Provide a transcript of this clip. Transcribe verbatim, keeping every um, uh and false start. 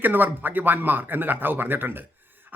ഭാഗ്യവാന്മാർ എന്ന് കർത്താവ് പറഞ്ഞിട്ടുണ്ട്.